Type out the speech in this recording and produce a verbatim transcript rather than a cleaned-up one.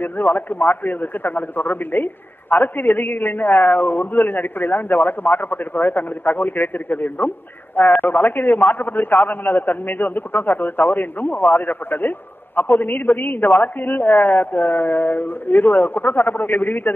வழக்கு மாற்றியதற்கு தங்களுக்கு தொடர்பில்லை, அரசியல் எதிரிகளின் உந்துதலின் அடிப்படையில் தான் இந்த வழக்கு மாற்றப்பட்டிருப்பதாக தங்களுக்கு தகவல் கிடைத்திருக்கிறது என்றும், வழக்கில் மாற்றப்பட்டதற்கு காரணமில்லாத தன் மீது வந்து குற்றம் சாட்டுவது தவறு என்றும் வாதிடப்பட்டது. அப்போது நீதிபதி இந்த வழக்கில் இரு குற்றம் சாட்டப்பட்டவர்களை விடுவித்தது.